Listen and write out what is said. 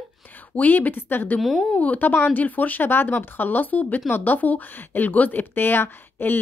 وبتستخدموه. طبعا دي الفرشة بعد ما بتخلصوا بتنضفوا الجزء بتاع.